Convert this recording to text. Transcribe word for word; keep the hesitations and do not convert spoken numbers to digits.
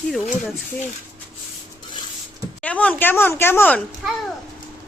কি রোদ আজকে! কেমন কেমন কেমন?